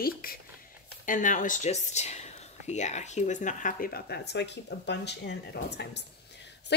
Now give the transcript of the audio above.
And that was just, yeah, he was not happy about that. So I keep a bunch in at all times. So